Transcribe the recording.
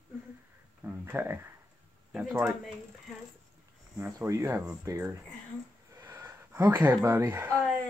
Mm-hmm. Okay. That's why you have a beard. Yeah. Okay, buddy.